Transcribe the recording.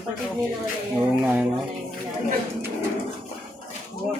Kapatid ni Lola yan. Oo nga, no?